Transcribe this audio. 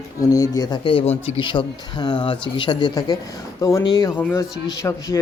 উনি দিয়ে থাকে এবং চিকিৎসা দিয়ে থাকে। তো উনি হোমিও চিকিৎসক হিসেবে।